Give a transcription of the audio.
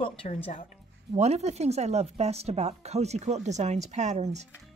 Quilt turns out. One of the things I love best about Cozy Quilt Designs patterns